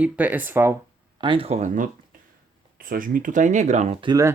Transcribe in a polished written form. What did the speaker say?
I PSV Eindhoven. No coś mi tutaj nie gra. No tyle.